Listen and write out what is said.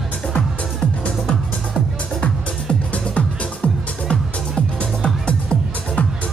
(no speech)